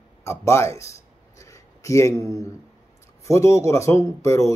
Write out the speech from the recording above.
Abáez, quien fue todo corazón, pero